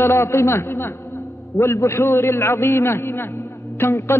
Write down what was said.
المتلاطمة والبحور العظيمة تنقلب.